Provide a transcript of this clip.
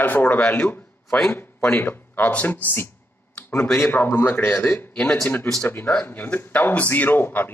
ஆல்ஃபாவோட value find பண்ணிட்டோம். Option C. ஒன்றும் பெரிய ப்ராப்ளம்லாம் கிடையாது. என்ன சின்ன ட்விஸ்ட் அப்படின்னா இங்க வந்து டவ் ஜீரோ.